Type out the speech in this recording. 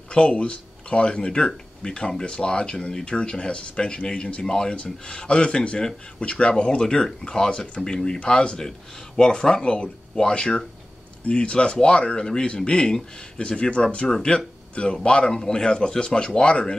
Clothes, causing the dirt to become dislodged, and the detergent has suspension agents, emollients, and other things in it which grab a hold of the dirt and cause it from being redeposited. Well, a front load washer needs less water, and the reason being is if you ever observed it, the bottom only has about this much water in